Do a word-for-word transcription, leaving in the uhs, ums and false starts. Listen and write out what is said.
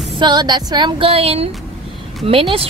So that's where I'm going. Ministry.